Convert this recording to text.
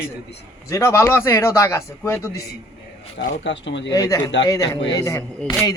যেটা ভালো আছে এটাও দাগ আছে, কয়ে তো দিছি। তাও কাস্টমার এই দেখেন, এই দেখেন, এই দেখেন, এই।